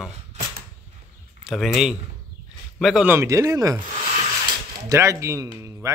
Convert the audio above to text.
Tá vendo aí? Como é que é o nome dele, Renan? Dragon.